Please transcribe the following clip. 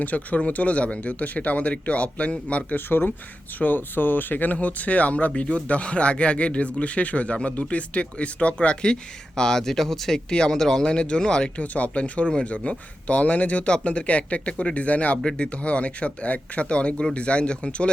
চক শোরুমে চলে যাবেন, যেহেতু সেটা আমাদের একটু offline market showroom. So সেখানে হচ্ছে আমরা ভিডিও দেওয়ার আগে আগে ড্রেসগুলো শেষ হয়ে যায়। আমরা দুটো স্টক রাখি, যেটা হচ্ছে একটি আমাদের অনলাইনের জন্য আর একটি হচ্ছে অফলাইন শোরুমের জন্য। তো অনলাইনে যেহেতু আপনাদেরকে একটা একটা করে ডিজাইনে আপডেট দিতে হয়, একসাথে অনেকগুলো ডিজাইন যখন চলে